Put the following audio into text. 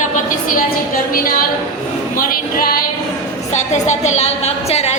Chhatrapati Shivaji terminal, marine drive, સાથે સાથે લાલબાગચા.